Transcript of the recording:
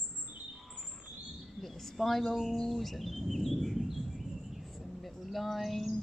Little spirals and some little lines.